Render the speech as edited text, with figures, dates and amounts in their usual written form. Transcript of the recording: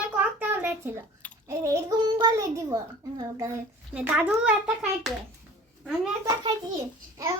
একটা ছিল, এরকম করে দিব। দাদু একটা খাইছে, আমি একটা খাইছি।